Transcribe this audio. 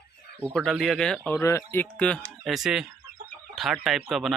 ऊपर डाल दिया गया है और एक ऐसे ठाट टाइप का बना।